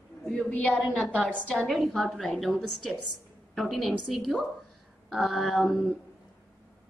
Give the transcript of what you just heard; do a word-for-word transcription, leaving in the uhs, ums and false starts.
We are in a third standard, you have to write down the steps. Not in M C Q. Um,